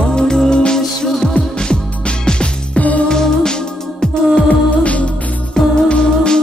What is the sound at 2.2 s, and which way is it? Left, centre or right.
Music, left.